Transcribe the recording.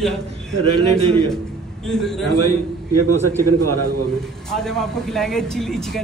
Red light area. हाँ भाई, ये कौन सा चिकन खवा रहा है हमें? आज हम आपको खिलाएंगे चिली चिकन।